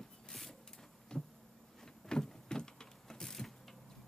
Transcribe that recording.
(no speech)